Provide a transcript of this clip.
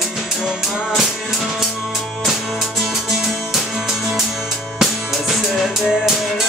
On my own. I said that.